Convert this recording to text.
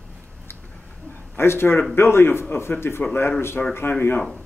I started building a 50-foot ladder and started climbing out.